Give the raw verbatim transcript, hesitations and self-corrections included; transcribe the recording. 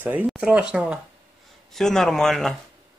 И страшного, все нормально.